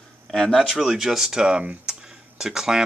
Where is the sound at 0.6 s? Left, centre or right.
Centre.